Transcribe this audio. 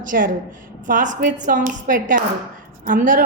వచ్చారు. Fast beat songs పెట్టారు. అందరూ.